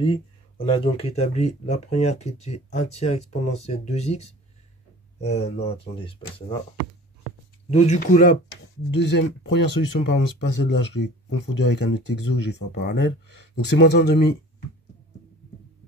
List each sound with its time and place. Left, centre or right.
0.0 s speech: left
7.7 s speech: left